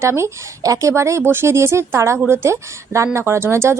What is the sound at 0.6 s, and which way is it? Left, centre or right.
A woman's voice, right.